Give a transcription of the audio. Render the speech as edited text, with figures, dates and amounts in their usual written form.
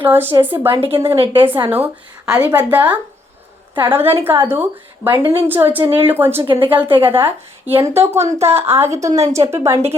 Close చేసి బండి కిందకి నెట్టేశాను. అది పెద్ద తడవదని కాదు, బండి నుంచి వచ్చే నీళ్లు కొంచెం కిందకి వెళ్తాయి కదా, ఎంతో కొంత ఆగుతుందని చెప్పి బండి.